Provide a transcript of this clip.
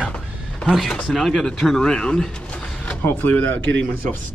Okay, so now I got to turn around, hopefully without getting myself